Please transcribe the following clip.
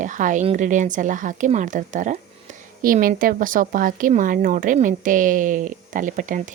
Ingredients ಎಲ್ಲ ಹಾಕಿ ಮಾಡ್ತಿರ್ತಾರೆ. ಈ ಮೆಂತ್ಯ ಸೊಪ್ಪು ಹಾಕಿ ಮಾಡಿ ನೋಡಿರಿ, ಮೆಂತ್ಯ ತಾಲಿಪಟ್ಟೆ ಅಂತ.